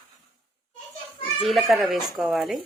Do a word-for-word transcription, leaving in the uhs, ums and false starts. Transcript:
జీలకర్ర వేసుకోవాలి.